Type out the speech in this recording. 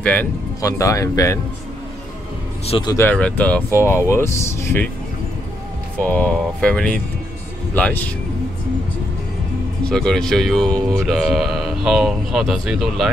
Van, Honda and van. So today I rented a 4 hours trip for family lunch. So I'm going to show you the how does it look like.